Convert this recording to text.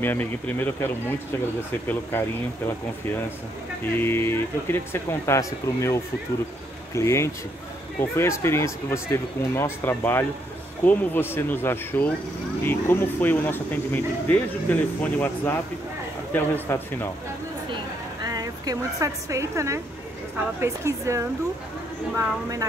Minha amiga, primeiro eu quero muito te agradecer pelo carinho, pela confiança. E eu queria que você contasse para o meu futuro cliente qual foi a experiência que você teve com o nosso trabalho, como você nos achou e como foi o nosso atendimento desde o telefone WhatsApp até o resultado final. Sim, eu fiquei muito satisfeita, né? Eu estava pesquisando uma homenagem.